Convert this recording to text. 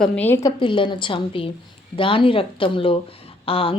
మేక పిల్లను చంపి దాని రక్తంలో ఆ.